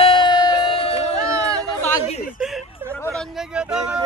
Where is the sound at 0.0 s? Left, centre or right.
Centre.